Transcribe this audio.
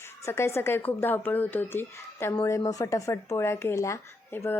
सकाळी सकाळी खूप धावपळ होत होती, त्यामुळे मग फटाफट पोळ्या केल्या. हे बघा.